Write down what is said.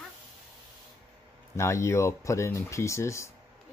Now you'll put it in pieces.